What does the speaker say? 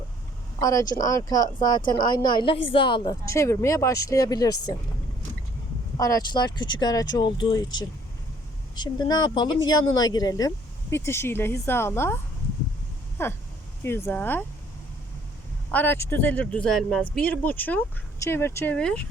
Aracın arka zaten aynayla hizalı. Çevirmeye başlayabilirsin. Araçlar küçük araç olduğu için. Şimdi ne yapalım? Yanına girelim. Bitişiyle hizala. Heh, güzel. Araç düzelir düzelmez. 1,5. Çevir çevir.